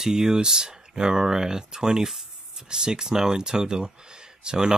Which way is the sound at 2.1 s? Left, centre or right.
Centre.